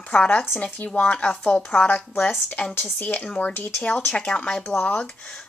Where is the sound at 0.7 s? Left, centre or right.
Left.